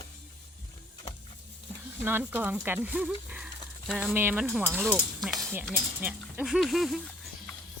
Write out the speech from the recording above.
นอนกองกั๋น เออ แม่มันหวงลูก เนี่ย เนี่ย เนี่ย เนี่ย